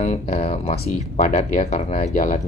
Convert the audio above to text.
Masih padat ya karena jalan.